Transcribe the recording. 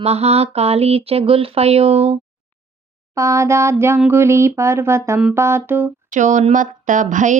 మహాకాళీ చ గుల్ఫయో. పాదాద్యంగులీ పర్వతం పాతు చోన్మత్త.